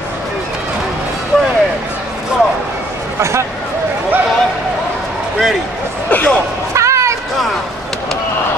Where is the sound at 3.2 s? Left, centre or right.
Right.